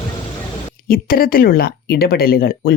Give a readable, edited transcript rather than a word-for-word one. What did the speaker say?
ഇത്തരത്തിലുള്ള ഇടപെടലുകൾ.